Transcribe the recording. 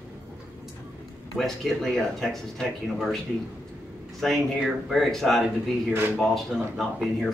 Wes Kitley, Texas Tech University. Same here, very excited to be here in Boston. I've not been here